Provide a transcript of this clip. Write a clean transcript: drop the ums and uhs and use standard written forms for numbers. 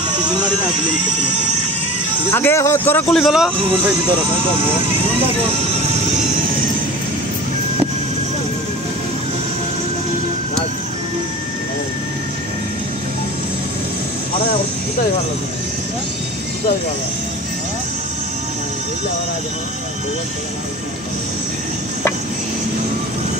আগে হত করে খুলি ফেলো।